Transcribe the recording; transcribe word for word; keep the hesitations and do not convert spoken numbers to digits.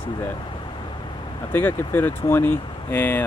See that? I think I can fit a twenty, and